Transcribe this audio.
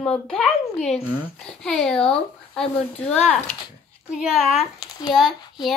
I'm a penguin. Hello, I'm a giraffe. Giraffe, here.